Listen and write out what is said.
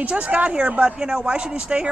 He just got here, but, you know, why should he stay here?